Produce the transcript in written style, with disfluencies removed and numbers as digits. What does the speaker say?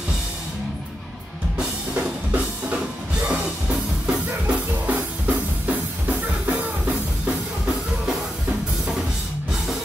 (no speech)